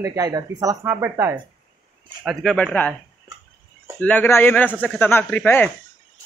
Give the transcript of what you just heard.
क्या इधर कि साला सांप बैठता है, अजगर बैठ रहा है। लग रहा है ये मेरा सबसे खतरनाक ट्रिप है।